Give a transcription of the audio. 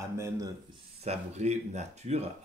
Amène sa vraie nature.